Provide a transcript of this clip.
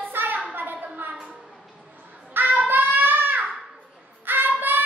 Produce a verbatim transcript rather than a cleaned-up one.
Sayang pada teman. Abah! Abah!